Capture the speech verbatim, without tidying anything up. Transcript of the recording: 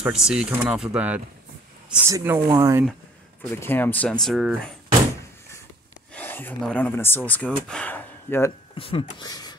Expect to see coming off of that signal line for the cam sensor, even though I don't have an oscilloscope yet.